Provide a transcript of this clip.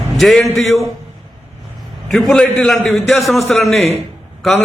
JNTU, IIIT లాంటి విద్యా సంస్థలన్నీ కాంగ్రెస్.